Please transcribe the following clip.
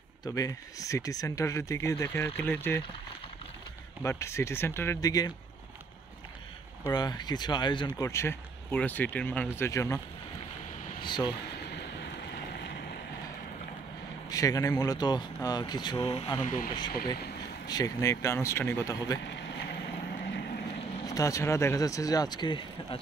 তবে সিটি সেন্টারের দিকে দেখা গেলে যে, বাট সিটি সেন্টারের দিকে ওরা কিছু আয়োজন করছে পুরো সিটির মানুষদের জন্য। সো সেখানে মূলত কিছু আনন্দ উল্লাস হবে, সেখানে একটা আনুষ্ঠানিকতা হবে। তাছাড়া দেখা যাচ্ছে যে আজকে।